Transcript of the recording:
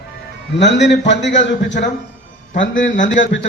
నందిని పందిగా చూపించడం, పందిని నందిగా చూపించడం.